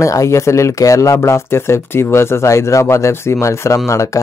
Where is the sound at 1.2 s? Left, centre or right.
Left.